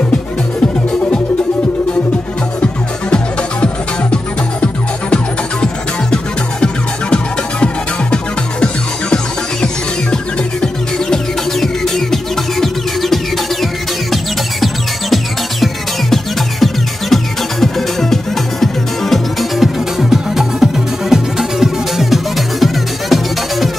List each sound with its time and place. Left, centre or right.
3.6 s music: centre
11.6 s music: centre